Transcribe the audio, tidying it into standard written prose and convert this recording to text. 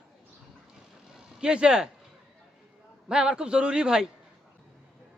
কি হয়েছে ভাই? আমার খুব জরুরি ভাই।